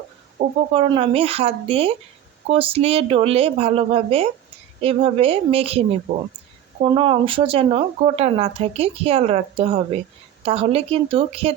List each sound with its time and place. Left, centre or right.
0.3 s speech: right